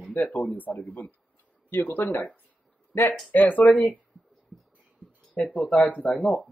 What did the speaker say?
で投入される分ということになります。で、それに、第一剤の